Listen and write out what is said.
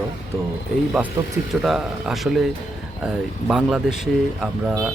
তো এই বাস্তব চিত্রটা আসলে বাংলাদেশে আমরা।